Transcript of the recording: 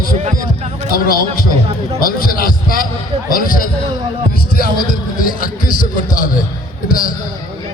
শক্তির আমরা অংশ। মানুষের আস্থা, মানুষের দৃষ্টি আমাদের প্রতি আকৃষ্ট করতে হবে। এটা।